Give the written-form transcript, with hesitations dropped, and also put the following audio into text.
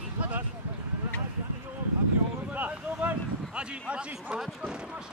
Haji.